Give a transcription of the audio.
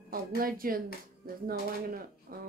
A legend. There's no way I'm gonna.